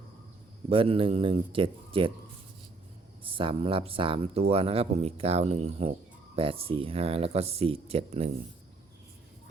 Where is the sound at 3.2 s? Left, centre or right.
Right.